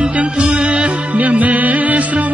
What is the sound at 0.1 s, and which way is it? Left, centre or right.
Music, right.